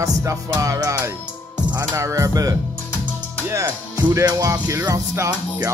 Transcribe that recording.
Rastafari, honorable. Yeah, to them walk kill Rasta.